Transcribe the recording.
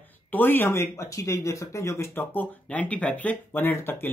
तो ही हम एक अच्छी तेजी देख सकते हैं जो कि स्टॉक को 95 से 100 तक के।